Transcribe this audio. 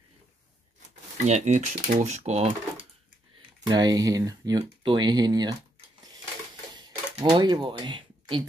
Ja yksi uskoo näihin juttuihin ja voi voi.